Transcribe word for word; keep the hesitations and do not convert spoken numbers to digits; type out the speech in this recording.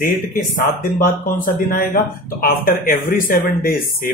Date के सात दिन बाद कौन सा दिन आएगा, तो after every seven days.